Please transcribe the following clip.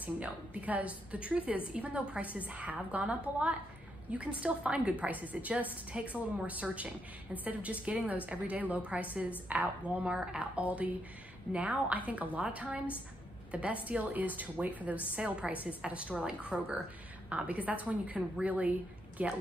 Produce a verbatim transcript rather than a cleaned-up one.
Note, because the truth is, even though prices have gone up a lot, you can still find good prices. It just takes a little more searching. Instead of just getting those everyday low prices at Walmart, at Aldi, now I think a lot of times the best deal is to wait for those sale prices at a store like Kroger, uh, because that's when you can really get